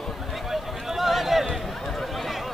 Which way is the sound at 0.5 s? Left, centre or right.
Centre.